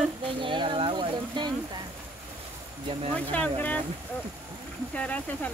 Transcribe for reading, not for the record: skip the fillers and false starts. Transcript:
Doña Eva muy contenta. Muchas gracias. Muchas gracias a